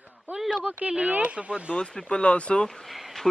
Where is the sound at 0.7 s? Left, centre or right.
Right.